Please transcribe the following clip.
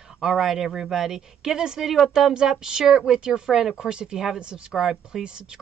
All right, everybody, give this video a thumbs up, share it with your friend. Of course, if you haven't subscribed, please subscribe.